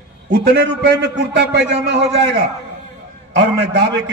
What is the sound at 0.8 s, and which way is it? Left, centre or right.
A man's voice, right.